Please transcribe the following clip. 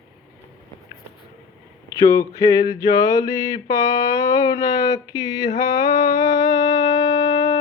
চোখের জলই পাও নাকি হায়।